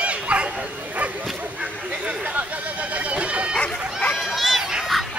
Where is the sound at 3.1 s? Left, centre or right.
Right.